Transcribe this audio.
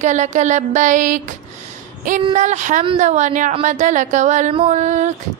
لك لبيك، إن الحمد ونعمة لك والملك.